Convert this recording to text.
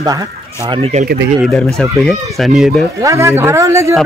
बाहर निकल के देखिए इधर में सब कोई है, सनी इधर।